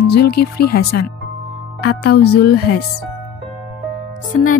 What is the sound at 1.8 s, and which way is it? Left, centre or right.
Speech, left.